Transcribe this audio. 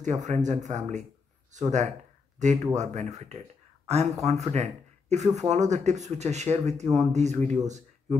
Your friends and family so that they too are benefited. I am confident if you follow the tips which I share with you on these videos, you